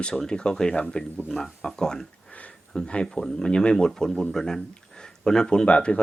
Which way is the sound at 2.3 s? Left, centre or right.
Left.